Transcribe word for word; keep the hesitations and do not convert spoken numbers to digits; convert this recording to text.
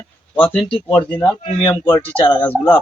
Authentic original premium quality চারা গাছগুলো।